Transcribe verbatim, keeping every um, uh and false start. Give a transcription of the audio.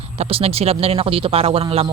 Tapos nagsilab na rin ako dito para walang lamok.